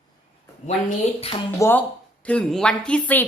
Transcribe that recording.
วันนี้ทำ vlog ถึงวันที่